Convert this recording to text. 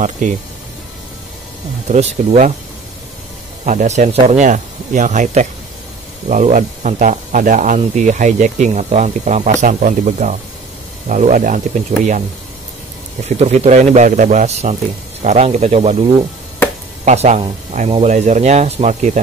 Smart key. Nah, terus kedua ada sensornya yang high tech, lalu ada anti hijacking atau anti perampasan atau anti begal, lalu ada anti pencurian. Fitur-fiturnya ini bakal kita bahas nanti. Sekarang kita coba dulu pasang immobilizernya, smart key.